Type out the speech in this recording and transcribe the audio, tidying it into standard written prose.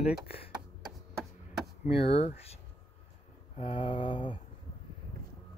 Mirrors.